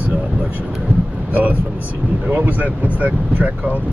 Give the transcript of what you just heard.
Lecture there. So that's from the CD. And what was that? What's that track called?